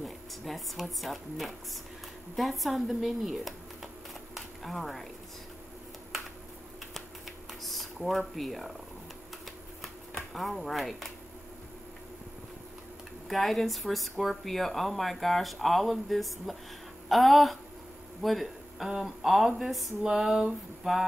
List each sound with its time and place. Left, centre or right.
0.0 s speech: centre
6.9 s typewriter: centre
8.4 s speech: centre
10.3 s speech: centre
13.3 s speech: centre
18.2 s a sound: centre
18.9 s speech: centre
20.0 s a sound: centre